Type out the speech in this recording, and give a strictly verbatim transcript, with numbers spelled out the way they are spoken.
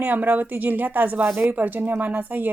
आणि अमरावती जिल्ह्यात आज वादळी पर्जन्यमानाचा.